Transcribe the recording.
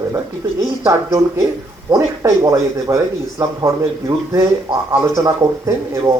না, কিন্তু এই চারজনকে অনেকটাই বলা যেতে পারে যে ইসলাম ধর্মের বিরুদ্ধে আলোচনা করতেন এবং।